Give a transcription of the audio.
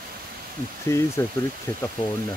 Und diese Brücke da vorne.